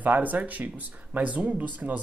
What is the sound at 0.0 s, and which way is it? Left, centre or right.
Speech, right.